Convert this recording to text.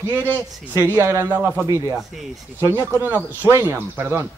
Quiere sería agrandar la familia. Sí, sí. Soñás con una, sueñan, perdón.